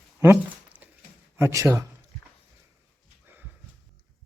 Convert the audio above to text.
हं? अच्छा.